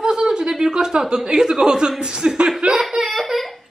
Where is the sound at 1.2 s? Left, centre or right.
Centre.